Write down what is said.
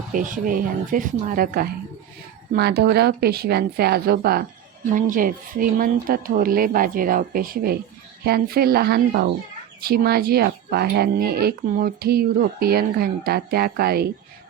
पेशवे ह्यांचे स्मारक आहे. माधवराव पेशव्यांचे आजोबा म्हणजेच श्रीमंत थोरले बाजीराव पेशवे ह्यांचे लहान भाऊ चिमाजी आप्पा ह्यांनी एक मोठी युरोपियन घंटा त्या काळी.